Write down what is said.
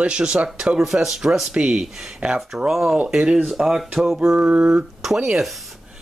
Delicious Oktoberfest recipe. After all, it is October 20th.